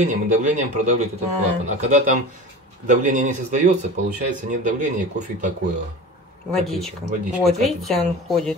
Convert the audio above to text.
И давлением продавливает этот клапан. А когда там давление не создается, получается нет давления, кофе такое. Водичка. Водичка, вот, видите, он ходит.